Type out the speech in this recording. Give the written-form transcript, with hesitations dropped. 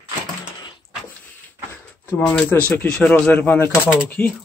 Tu mamy też jakieś rozerwane kawałki.